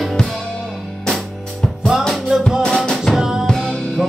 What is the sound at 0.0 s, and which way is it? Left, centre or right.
Music, centre.